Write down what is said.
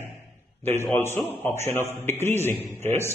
There is also option of decreasing interest.